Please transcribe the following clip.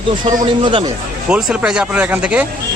একদম সর্বনিম্ন দামে হোলসেল প্রাইসে আপনারা এখান থেকে।